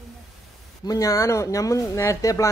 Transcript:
ഉമ്മ ഞാനോ ഞമ്മ നേരത്തെ പ്ലാൻ.